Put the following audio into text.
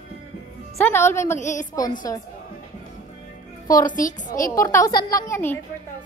Sana all may mag-i-sponsor. 4-6? Eh, 4,000 lang yan eh.